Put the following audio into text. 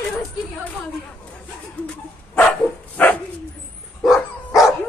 बस की नहीं और।